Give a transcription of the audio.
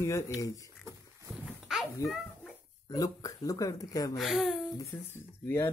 Your age. You look at the camera. This is we are.